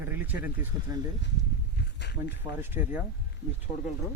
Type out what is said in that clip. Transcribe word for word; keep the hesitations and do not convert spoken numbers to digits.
Release చేయడానికి తీసుకొచ్చానండి. మంచి ఫారెస్ట్ ఏరియా, మీరు చూడగలరు.